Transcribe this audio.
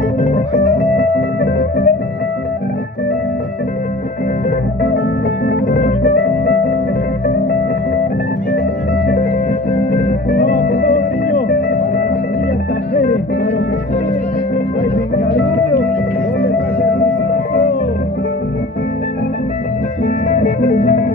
Vamos con todo cariño para la familia Tajere, claro que sí. Maypin Carballo, ¿dónde está ese?